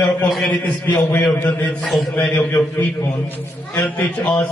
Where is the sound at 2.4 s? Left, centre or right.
Left.